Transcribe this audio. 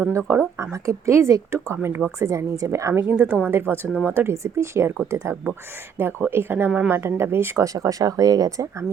করো আমাকে প্লিজ একটু কমেন্ট বক্সে জানিয়ে যাবে। আমি কিন্তু তোমাদের পছন্দ মতো রেসিপি শেয়ার করতে থাকবো। দেখো এখানে আমার মাটনটা বেশ কষা কষা হয়ে গেছে। আমি।